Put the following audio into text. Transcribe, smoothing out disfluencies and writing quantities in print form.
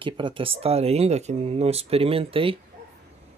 Aqui para testar ainda, que não experimentei.